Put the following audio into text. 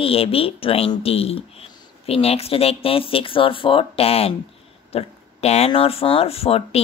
ये भी 20। फिर नेक्स्ट देखते हैं 6 और 4 10, तो 10 और 4 14।